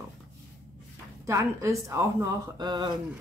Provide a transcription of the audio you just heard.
Dann ist auch noch